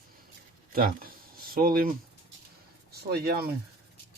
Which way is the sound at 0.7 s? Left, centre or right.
Right.